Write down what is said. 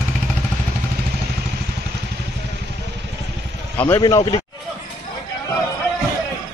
हमें भी नौकरी।